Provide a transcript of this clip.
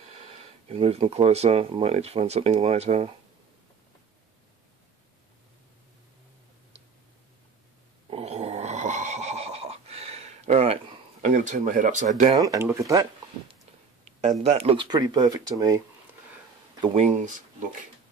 Can move them closer. I might need to find something lighter. Oh. Alright, I'm going to turn my head upside down and look at that. And that looks pretty perfect to me. The wings look